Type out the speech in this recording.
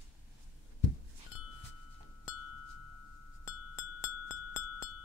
(no speech)